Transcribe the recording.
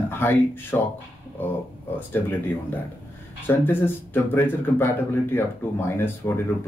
High shock stability on that. So and this is temperature compatibility up to minus 40 to